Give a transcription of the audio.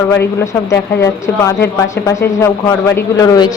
বাড়িগুলো সব দেখা যাচ্ছে, বাঁধের পাশে পাশে সব ঘর বাড়িগুলো রয়েছে।